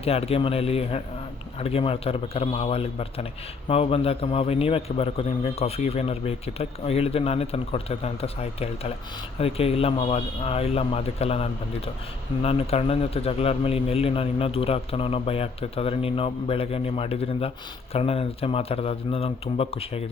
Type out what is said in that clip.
ಅಡುಗೆ ಮನೆಯಲ್ಲಿ ಅಡುಗೆ ಮಾಡ್ತಾ ಇರ್ಬೇಕಾದ್ರೆ ಮಾವ ಅಲ್ಲಿಗೆ ಬರ್ತಾನೆ. ಮಾವ ಬಂದಾಗ, ಮಾವ ನೀವ್ಯಾಕೆ ಬರೋಕೆ, ನಿಮಗೆ ಕಾಫಿ ಗೀಫಿ ಏನಾದ್ರು ಬೇಕಿತ್ತಾ ಹೇಳಿದರೆ ನಾನೇ ತಂದು ಕೊಡ್ತಾಯಿದ್ದೆ ಅಂತ ಸಾಹಿತ್ಯ ಹೇಳ್ತಾಳೆ. ಅದಕ್ಕೆ ಇಲ್ಲ ಮಾವ, ಇಲ್ಲಮ್ಮ, ಅದಕ್ಕೆಲ್ಲ ನಾನು ಬಂದಿದ್ದು. ನಾನು ಕರ್ಣನ ಜೊತೆ ಜಗಳ ಆದ್ಮೇಲೆ ಇನ್ನೆಲ್ಲಿ ನಾನು ಇನ್ನೂ ದೂರ ಆಗ್ತಾನೋ ಅನ್ನೋ ಭಯ ಆಗ್ತಾಯಿತ್ತು. ಆದರೆ ನೀನು ಬೆಳಗ್ಗೆ ನೀವು ಮಾಡಿದ್ರಿಂದ ಕರ್ಣ ನನ್ನ ಜೊತೆ ಮಾತಾಡ್ದ, ಅದರಿಂದ ನಂಗೆ ತುಂಬ ಖುಷಿಯಾಗಿದೆ.